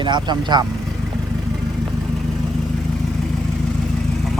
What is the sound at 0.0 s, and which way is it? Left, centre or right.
Speech, centre.